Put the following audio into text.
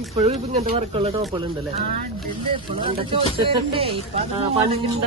ഇപ്പോഴും ഇങ്ങനത്തെ വർക്കുള്ള ടോപ്പുകളുണ്ടല്ലേ? പണ്ട്.